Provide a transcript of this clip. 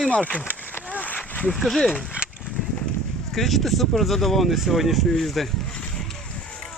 Марко, ну скажи, чи ти супер задоволений сьогоднішньою їзди?